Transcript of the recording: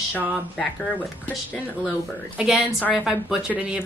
Shaw Becker with Christian Loberg. Again, sorry if I butchered any of